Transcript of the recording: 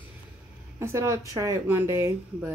I said I'll try it one day, but